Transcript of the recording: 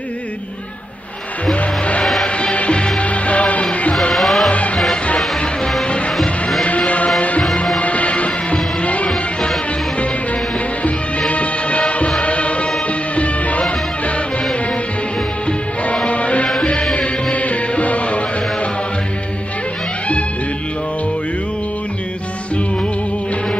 العيون السود.